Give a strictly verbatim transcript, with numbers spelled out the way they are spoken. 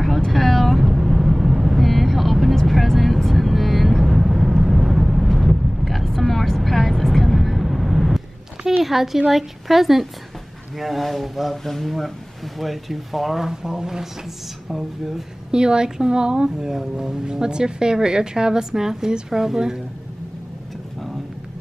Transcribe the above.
Hotel, and he'll open his presents, and then got some more surprises coming up. Hey, how'd you like your presents? Yeah, I loved them. You went way too far with all this. It's so good. You like them all? Yeah, I love them all. What's your favorite? Your Travis Matthews, probably? Yeah, definitely.